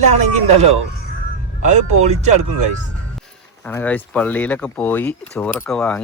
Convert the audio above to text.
ആണെങ്കിൽ ഉണ്ടല്ലോ അത് പൊളിച്ചടുക്കും ഗൈസ്. അങ്ങനെ ഗൈസ് പള്ളിയിലൊക്കെ പോയി ചോറൊക്കെ വാങ്ങി.